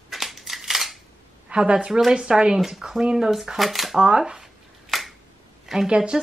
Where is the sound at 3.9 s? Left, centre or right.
Right.